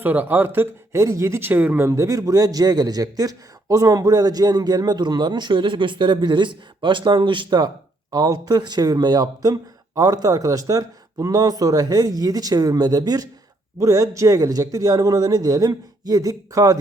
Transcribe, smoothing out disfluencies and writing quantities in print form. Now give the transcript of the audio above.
Sonra artık her 7 çevirmemde bir buraya C gelecektir. O zaman buraya da C'nin gelme durumlarını şöyle gösterebiliriz. Başlangıçta 6 çevirme yaptım. Artı arkadaşlar bundan sonra her 7 çevirmede bir buraya C gelecektir. Yani buna da ne diyelim? 7K.